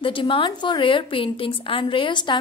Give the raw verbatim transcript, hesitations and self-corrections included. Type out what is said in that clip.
The demand for rare paintings and rare stamp.